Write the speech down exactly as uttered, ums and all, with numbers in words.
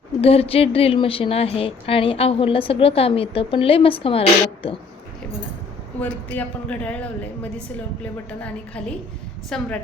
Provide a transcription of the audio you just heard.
घरचे drill machine आहे आणि आहोला सगळं काम येतं, पण लय मस्का मारावं लागतं. हे बघा, वरती आपण घड्याळ लावलंय, मध्ये silver play button आणि खाली सम्राट.